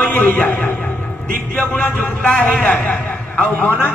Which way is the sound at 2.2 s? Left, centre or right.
Left.